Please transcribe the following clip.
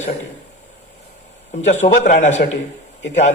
तुमच्या सोबत राहण्यासाठी इथे आले.